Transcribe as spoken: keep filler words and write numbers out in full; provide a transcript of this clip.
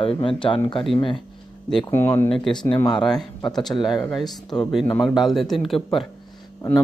अभी मैं जानकारी में देखूंगा उनने किसने मारा है, पता चल जाएगा गाइस। तो अभी नमक डाल देते हैं इनके ऊपर। नमक।